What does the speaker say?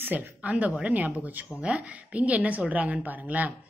Self. அந்த வேர்டை ஞாபகம் வச்சுக்கோங்க. இங்கே என்ன சொல்கிறாங்கன்னு பாருங்களேன்.